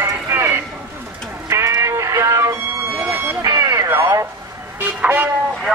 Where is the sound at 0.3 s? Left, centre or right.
Right.